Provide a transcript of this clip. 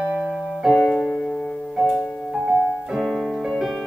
(no speech)